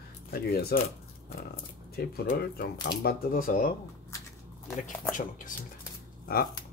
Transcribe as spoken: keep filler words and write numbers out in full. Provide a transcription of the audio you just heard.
하기 위해서 어, 테이프를 좀 반반 뜯어서 이렇게 붙여 놓겠습니다. 아.